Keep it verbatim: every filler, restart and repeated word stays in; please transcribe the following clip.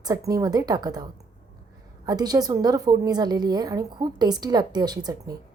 चटणीमध्ये टाकत आहोत. अतिशय सुंदर फोडणी झालेली आहे आणि खूप टेस्टी लागते अशी चटणी.